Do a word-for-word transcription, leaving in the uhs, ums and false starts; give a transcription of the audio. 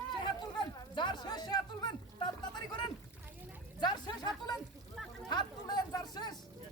সে হাত তুলবেন, যার শেষ সে হাত তুলবেন, তাড়াতাড়ি করেন, যার শেষ হাত তুলেন, হাত তুলেন, যার শেষ।